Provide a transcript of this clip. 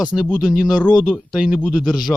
Вас не буде ні народу, та й не буде держави.